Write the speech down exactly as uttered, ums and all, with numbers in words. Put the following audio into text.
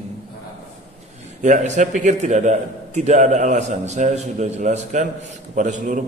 Ya, saya pikir tidak ada tidak ada alasan. Saya sudah jelaskan kepada seluruh.